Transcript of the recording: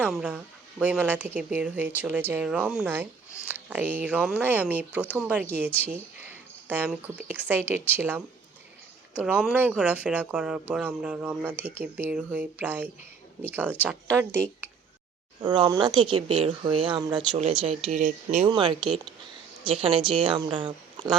আমরা বইমেলা থেকে বের হয়ে চলে যাই রমনায়। আর এই রমনায় আমি প্রথমবার গিয়েছি, তাই আমি খুব এক্সাইটেড ছিলাম। তো রমনায় ঘোরাফেরা করার পর আমরা রমনা থেকে বের হয়ে প্রায় বিকাল 4টার দিক রমনা থেকে বের হয়ে আমরা চলে যাই direct new market, যেখানে যেয়ে আমরা।